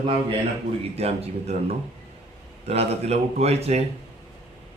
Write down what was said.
नाव घ्यायना पोरगी ती आमची मित्रांनो. तर आता तिला उठवायचंय.